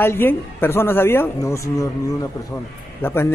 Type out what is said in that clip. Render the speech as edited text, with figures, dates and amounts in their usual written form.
¿Alguien? ¿Personas había? No, señor, ni una persona.